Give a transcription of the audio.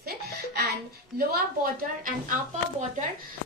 And lower border and upper border.